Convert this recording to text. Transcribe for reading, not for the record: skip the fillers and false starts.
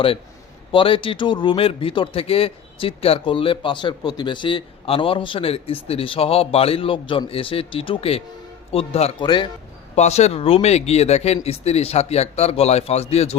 পরে টিটু রুমের ভিতর থেকে চিৎকার করলে পাশের প্রতিবেশী আনোয়ার হোসেনের স্ত্রী সহ বাড়ির লোকজন এসে টিটুকে উদ্ধার করে পাশের রুমে গিয়ে দেখেন স্ত্রী সাথী আক্তার গলায় ফাঁস দিয়ে।